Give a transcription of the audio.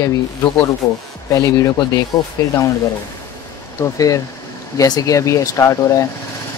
अभी रुको रुको, पहले वीडियो को देखो फिर डाउनलोड करो। तो फिर जैसे कि अभी ये स्टार्ट हो रहा है।